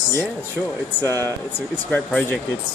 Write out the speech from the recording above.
Yeah, sure. It's a great project.